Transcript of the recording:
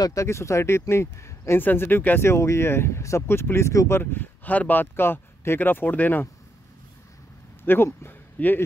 लगता कि सोसाइटी इतनी इनसेंसिटिव कैसे हो गई है, सब कुछ पुलिस के ऊपर हर बात का ठेकरा फोड़ देना। देखो ये।